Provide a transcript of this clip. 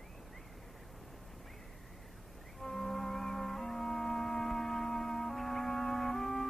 (no speech)